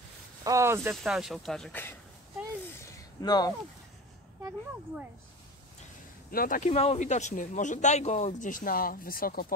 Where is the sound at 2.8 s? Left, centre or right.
Centre.